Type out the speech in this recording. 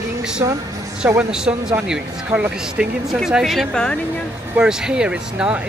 Sun. So when the sun's on you, it's kind of like a stinging sensation. You can feel it burning you. Whereas here it's not.